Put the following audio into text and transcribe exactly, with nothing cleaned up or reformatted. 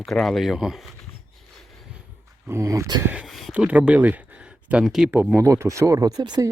Вкрали його. От. Тут робили станки по обмолоту сорго. Це все.